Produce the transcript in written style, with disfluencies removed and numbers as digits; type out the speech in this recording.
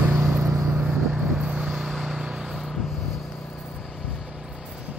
(no speech)